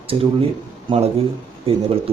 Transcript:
ചെറുള്ളി, മുളക്, പിന്നെ വെളുത്തുള്ളി.